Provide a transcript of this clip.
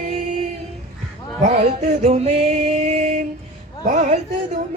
வாழ்த்துதுமே வாழ்த்துதுமே.